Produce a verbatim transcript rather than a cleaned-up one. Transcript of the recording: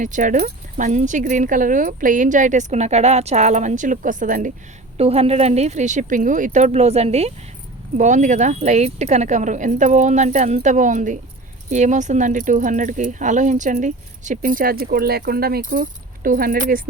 ఇచ్చాడు. మంచి green colour plain jacket వేసుకున్న కాడ చాలా మంచి లుక్ వస్తుందండి. టూ హండ్రెడ్ అండి, free shipping, without blouse అండి. బాగుంది కదా? లైట్ కనకాంబరం ఎంత బాగుందంటే అంత బాగుంది. ఏమొస్తుందండి టూ హండ్రెడ్కి? ఆలోచించండి. షిప్పింగ్ ఛార్జ్ కూడా లేకుండా మీకు టూ హండ్రెడ్కి ఇస్తుంది.